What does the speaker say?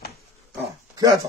ثلاثة.